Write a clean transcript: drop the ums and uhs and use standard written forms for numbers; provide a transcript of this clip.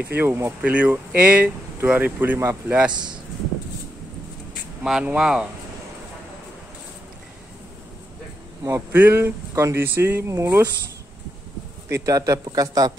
Review Mobilio E 2015 manual. Mobil kondisi mulus, tidak ada bekas.